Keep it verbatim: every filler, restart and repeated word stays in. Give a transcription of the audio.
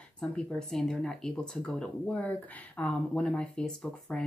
Some people are saying they're not able to go to work. Um, one of my Facebook friends